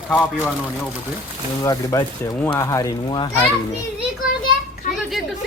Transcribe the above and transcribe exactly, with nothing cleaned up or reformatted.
ખાવા પીવાનું ને એવું બધું. આગળ બાદ છે, હું આ હારી ને હું આ હારી ને.